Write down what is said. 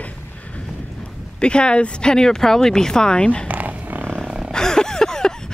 Because Penny would probably be fine.